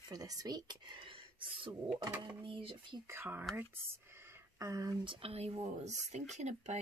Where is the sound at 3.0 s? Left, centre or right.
Right.